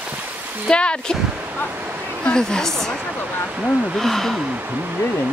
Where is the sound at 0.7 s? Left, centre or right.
Left; by 4.3 s centre.